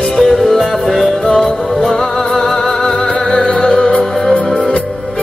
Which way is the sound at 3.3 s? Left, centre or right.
Centre.